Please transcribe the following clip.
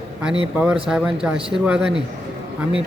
आणि पवारसाहेबांच्या आशीर्वादाने आम्ही.